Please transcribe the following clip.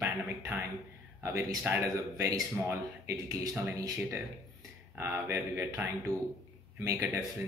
Pandemic time, where we started as a very small educational initiative, where we were trying to make a difference.